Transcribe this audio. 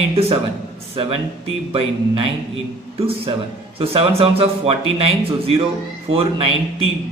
Into 7, 70 by 9 into 7. So 7 sevens are 49. So 0 4 90.